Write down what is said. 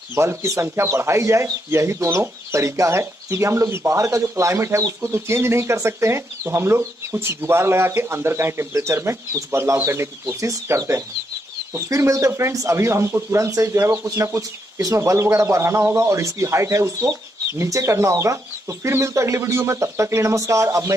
Bulb की संख्या बढ़ाई जाए। यही दोनों तरीका है, क्योंकि हम लोग बाहर का जो क्लाइमेट है उसको तो चेंज नहीं कर सकते हैं, तो हम लोग कुछ जुगाड़ लगा के अंदर का ही टेम्परेचर में कुछ बदलाव करने की कोशिश करते हैं। तो फिर मिलते हैं फ्रेंड्स, अभी हमको तुरंत से जो है वो कुछ ना कुछ इसमें बल्ब वगैरह बढ़ाना होगा और इसकी हाइट है उसको नीचे करना होगा। तो फिर मिलते हैं अगले वीडियो में, तब तक के लिए नमस्कार। अब मैं